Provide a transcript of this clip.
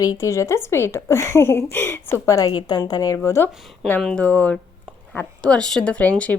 ಪ್ರೀತಿ ಜೊತೆ ಸ್ವೀಟು ಸೂಪರಾಗಿತ್ತು ಅಂತಲೇ ಹೇಳ್ಬೋದು. ನಮ್ಮದು 10 ವರ್ಷದ ಫ್ರೆಂಡ್ಶಿಪ್.